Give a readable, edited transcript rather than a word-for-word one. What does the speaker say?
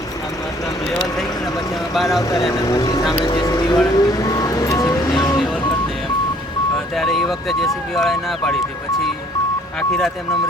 આમ આમ લેવલ થઈ ગયું ને પછી અમે બહાર આવતા રહ્યા ને પછી સામે જેસીબી વાળાને કીધું, જેસીબીથી આમ લેવલ કરી દે એમ. ત્યારે એ વખતે જેસીબી વાળાએ ના પાડી હતી. પછી આખી રાત એમને.